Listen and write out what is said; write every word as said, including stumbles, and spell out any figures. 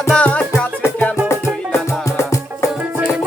না, কাছে কেন রইলা না?